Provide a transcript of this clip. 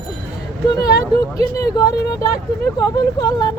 তুমি এই দুঃখিনী গরিবের ডাক তুমি কবুল করলা।